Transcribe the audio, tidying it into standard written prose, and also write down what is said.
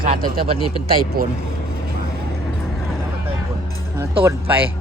ขาดตั้งแต่วันนี้เป็นไต้ปน ต้นไป